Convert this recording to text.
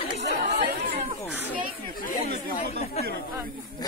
Прикольно тем, что там в первой половине.